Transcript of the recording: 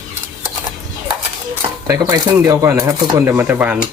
ใส่เข้าไปครึ่งเดียวก่อนนะครับ ทุกคนเดี๋ยวมันจะบาน